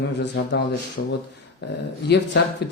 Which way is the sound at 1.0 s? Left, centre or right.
Left.